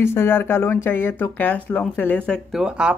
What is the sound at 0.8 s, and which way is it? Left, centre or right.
Speech, left.